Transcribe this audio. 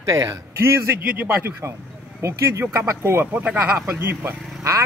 Terra. 15 dias debaixo do chão. Com 15 dias o cabacoa, ponta a garrafa limpa.